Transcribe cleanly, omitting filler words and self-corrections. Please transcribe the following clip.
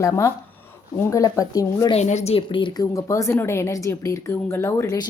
உங்களை பற்றி, உங்களோட எனர்ஜி எப்படி இருக்குது, உங்கள் பர்சனோட எனர்ஜி எப்படி இருக்குது, உங்கள் லவ் ரிலேஷன்.